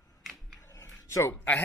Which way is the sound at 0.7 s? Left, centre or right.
Left.